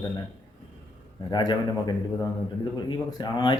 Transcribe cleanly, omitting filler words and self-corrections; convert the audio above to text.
തന്നെ രാജാവിന്റെ മകൻ 20-ാം നൂറ്റാണ്ട്. ഇതുപോലെ ഈ വക.